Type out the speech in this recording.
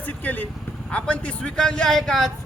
केली, आपण ती स्वीकारली आहे का आज?